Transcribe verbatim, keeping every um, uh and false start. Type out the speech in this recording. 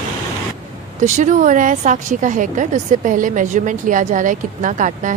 तो शुरू हो रहा है साक्षी का हेयर कट। उससे पहले मेजरमेंट लिया जा रहा है कितना काटना है।